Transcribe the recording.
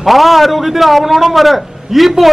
ആ ആരോഗ്യത്തിലാവണോണം വരെ ഈ.